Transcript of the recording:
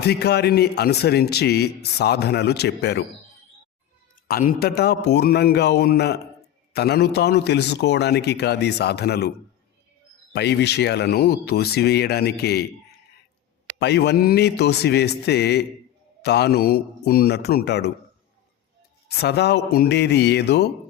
అధికారిని అనుసరించి సాధనలు చెప్పారు. అంతటా పూర్ణంగా ఉన్న తనను తాను తెలుసుకోవడానికి కాది సాధనలు, పై విషయాలను తోసివేయడానికే. పైవన్నీ తోసివేస్తే తాను ఉన్నట్లుంటాడు. సదా ఉండేది ఏదో.